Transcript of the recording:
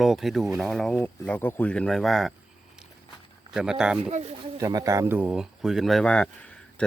ลกให้ดูเนาะแล้วเราก็คุยกันไว้ว่า จะมาตามดูคุยกันไว้ว่า จะ